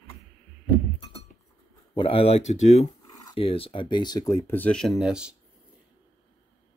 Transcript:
What I like to do is I basically position this.